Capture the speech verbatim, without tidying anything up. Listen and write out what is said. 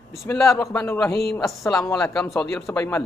बिस्मिल्लाहिर्रहमानिर्रहीम, अस्सलाम वालेकुम। सऊदी अरब से भाई मैं।